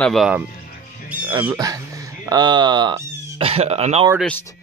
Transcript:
Of an artist.